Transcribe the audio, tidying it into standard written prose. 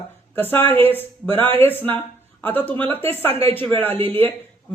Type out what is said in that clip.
कसा आहेस, बरा आहेस ना? आता तुम्हाला तेच सांगायची वेळ आलेली आहे.